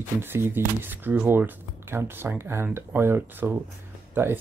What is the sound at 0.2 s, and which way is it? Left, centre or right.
Speech, right.